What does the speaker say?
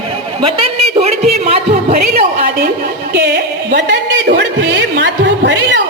વતનની ધૂળથી માથું ભરી લઉં આદિલ, કે વતનની ધૂળથી માથું ભરી લઉં.